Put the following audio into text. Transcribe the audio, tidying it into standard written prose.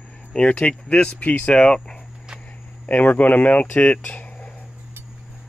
And you're going to take this piece out, and we're going to mount it.